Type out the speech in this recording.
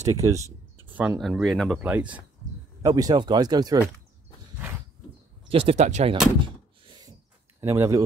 Stickers, front and rear number plates. Help yourself, guys, go through. Just lift that chain up. And then we'll have a little